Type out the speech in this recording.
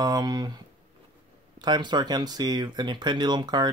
Timestar can save any pendulum card.